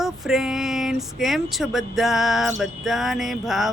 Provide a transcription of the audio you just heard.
Friends, કેમ છો બધા? બધાને ભાવ.